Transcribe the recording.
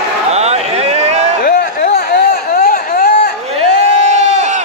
Yeah.